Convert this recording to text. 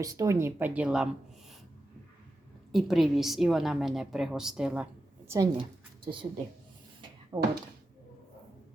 Естонії по ділам. І привіз, і вона мене пригостила. Це ні, це сюди. От.